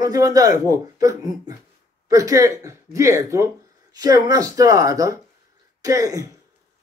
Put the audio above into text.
Non devo andare fuori, perché dietro c'è una strada che.